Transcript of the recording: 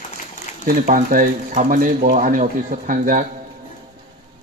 Chini panchai samani bo ani office o thangjak.